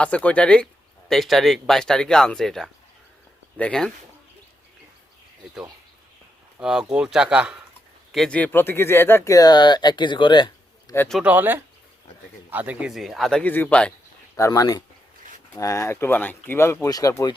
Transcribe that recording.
আজকে কয় তারিখ? 23 তারিখ, 22 তারিখে আনছে এটা। দেখেন, এই তো গোল চাকা, কেজি, প্রতি কেজি এটা 1 কেজি করে, ছোট হলে আধা কেজি, আধা কেজি পায়। তার মানে একটু বানাই কিভাবে পরিষ্কার।